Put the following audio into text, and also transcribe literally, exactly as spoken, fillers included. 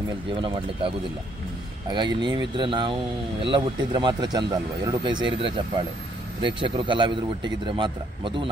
ಮೇಲೆ ಜೀವನ ಮಾಡಲಿಕ್ಕೆ ಆಗೋದಿಲ್ಲ. ಹಾಗಾಗಿ ನೀವಿದ್ರೆ ನಾವು ಎಲ್ಲ ಒಟ್ಟಿದ್ರೆ ಮಾತ್ರ ಚಂದ ಅಲ್ವಾ? ಎರಡು ಕೈ ಸೇರಿದ್ರೆ ಚಪ್ಪಾಳೆ, ಪ್ರೇಕ್ಷಕರು ಕಲಾವಿದರು ಒಟ್ಟಿಗಿದ್ರೆ ಮಾತ್ರ. ಮಧು.